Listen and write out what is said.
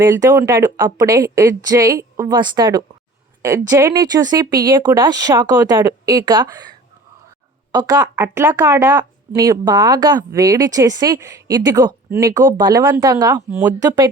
వెళ్తూ ఉంటాడు. అప్పుడే జై వస్తాడు. జైని చూసి పిఏ కూడా షాక్ అవుతాడు. ఇక ఒక అట్ల కాడని బాగా వేడి చేసి, ఇదిగో నీకు బలవంతంగా ముద్దు.